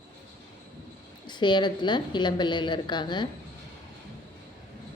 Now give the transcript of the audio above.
சேலத்தில் இளம்பிள்ளையில் இருக்காங்க.